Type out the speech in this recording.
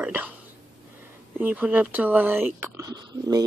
And you put it up to like maybe.